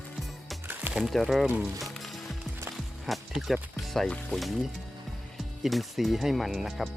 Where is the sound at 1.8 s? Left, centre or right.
Centre.